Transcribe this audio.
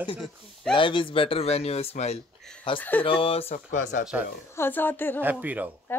Life is better when you smile. हंसते रहो, सबको हंसाते रहो, हंसाते रहो, हैप्पी रहो।